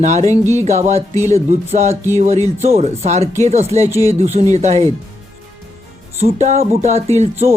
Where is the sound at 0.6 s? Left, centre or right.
Right.